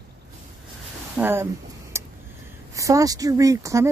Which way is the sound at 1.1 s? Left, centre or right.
Centre.